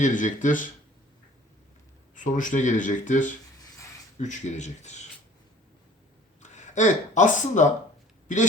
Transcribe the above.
Gelecektir? Sonuç ne gelecektir? 3 gelecektir. Evet, aslında.